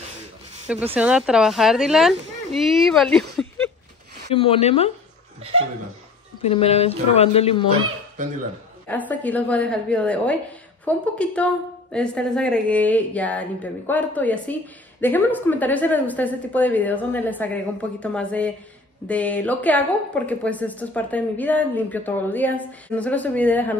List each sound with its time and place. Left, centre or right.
0.9 s a woman's voice: centre
4.4 s a woman's voice: centre
6.4 s a woman's voice: left
8.8 s a woman's voice: centre